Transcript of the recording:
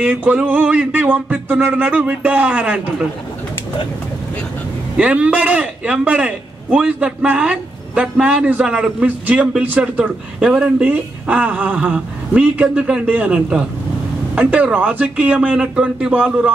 కొలువు ఇంటికి పంపిస్తున్నాడు, నడు బిడ్డ అని అంటున్నాడు. ఎంబడే ఎంబడే who is that man, that man is అన్నాడు. మిస్ జిఎం పిలిచి అడుగుతాడు, ఎవరండి? ఆహాహా, మీకెందుకండి అని అంటారు. అంటే రాజకీయమైనటువంటి వాళ్ళు.